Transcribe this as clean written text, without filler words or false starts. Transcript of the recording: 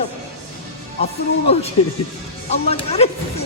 Atsana oğlum şey. Allah kahretsin.